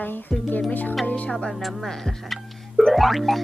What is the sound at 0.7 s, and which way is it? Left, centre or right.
Speech, left.